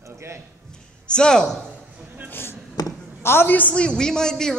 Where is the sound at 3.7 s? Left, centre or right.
Centre.